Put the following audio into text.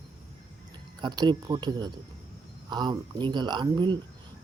கர்த்தரை போற்றுகிறது. ஆம், நீங்கள் அன்பில்.